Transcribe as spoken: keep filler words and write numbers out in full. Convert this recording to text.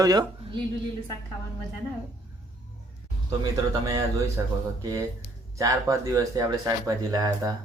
જો. લીલું લીલું શાક ખાવાની મજા ના આવે. તો મિત્રો, તમે આ જોઈ શકો છો કે ચાર પાંચ દિવસથી આપણે શાકભાજી લાવ્યા હતા.